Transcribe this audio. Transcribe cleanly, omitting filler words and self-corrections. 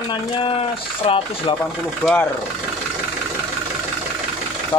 Tekanannya 180 bar.